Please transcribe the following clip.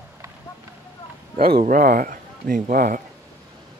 That go Rod. I mean Bob.